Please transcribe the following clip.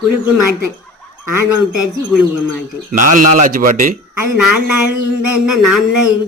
குளிக்க மாட்டேன். ஆனை விட்டாச்சு, குளிக்க மாட்டேன். 4 நாள் ஆச்சு பாட்டி. அது 4 நாள் இருந்தா என்ன, நான் தான்.